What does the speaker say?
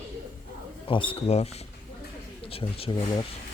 Askılar, çerçeveler.